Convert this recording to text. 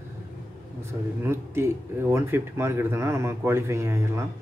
Sorry, 150 mark எடுத்தோம்னா நம்ம qualifying ஆகிடலாம்.